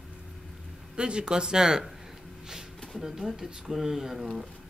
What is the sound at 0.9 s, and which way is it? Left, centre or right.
Speech, right.